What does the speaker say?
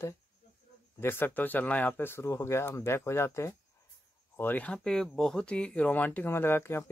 देख सकते हो चलना यहाँ पे शुरू हो गया। हम बैक हो जाते हैं और यहाँ पे बहुत ही रोमांटिक हमें लगा कि यहाँ पे।